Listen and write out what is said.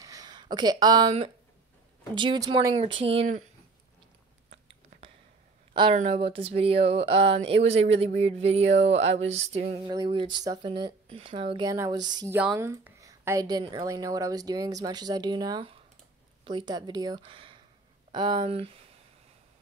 Okay, Jude's morning routine. I don't know about this video. It was a really weird video. I was doing really weird stuff in it. Now, again, I was young. I didn't really know what I was doing as much as I do now. Delete that video.